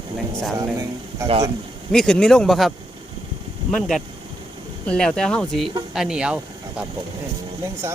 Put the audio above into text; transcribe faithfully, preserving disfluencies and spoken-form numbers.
หนึ่งสามหนึ่ง ถ้าขึ้น มีขึ้นมีลงบ่ครับ มันก็แล้วแต่เฮาสิอันนี้เอา ครับผม หนึ่งสาม